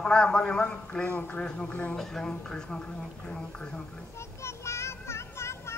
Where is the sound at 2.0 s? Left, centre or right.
Centre.